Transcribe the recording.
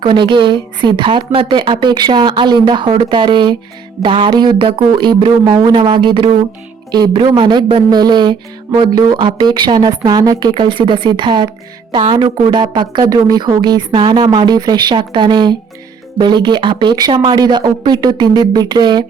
ಕೊನೆಗೆ ಸಿದ್ಧಾರ್ಥ್ ಮತ್ತೆ ಅಪೇಕ್ಷಾ ಅಲ್ಲಿಂದ ಹೊರಡ್ತಾರೆ. ದಾರಿಯುದ್ದಕ್ಕೂ ಇಬ್ರು ಮೌನವಾಗಿದ್ರು. ಇಬ್ರು ಮನೆಗೆ ಬಂದ್ಮೇಲೆ ಮೊದಲು ಅಪೇಕ್ಷಾನ ಸ್ನಾನಕ್ಕೆ ಕಳಿಸಿದ ಸಿದ್ಧಾರ್ಥ್ ತಾನು ಕೂಡ ಪಕ್ಕದ ರೂಮಿಗೆ ಹೋಗಿ ಸ್ನಾನ ಮಾಡಿ ಫ್ರೆಶ್ ಆಗ್ತಾನೆ. ಬೆಳಿಗ್ಗೆ ಅಪೇಕ್ಷಾ ಮಾಡಿದ ಉಪ್ಪಿಟ್ಟು ತಿಂದಿದ್ಬಿಟ್ರೆ.